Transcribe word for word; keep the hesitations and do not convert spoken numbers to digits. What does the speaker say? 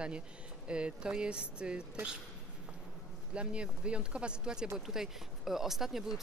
To jest też dla mnie wyjątkowa sytuacja, bo tutaj ostatnio były